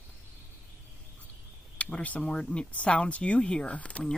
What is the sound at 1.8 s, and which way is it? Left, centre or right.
Speech, left.